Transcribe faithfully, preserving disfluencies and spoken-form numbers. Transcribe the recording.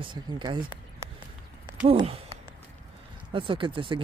A second, guys. Whew. Let's look at this again.